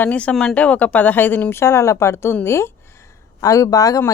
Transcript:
కనీసం అంటే ఒక 15 నిమిషాలు అలా పడుతుంది. అవి బాగా.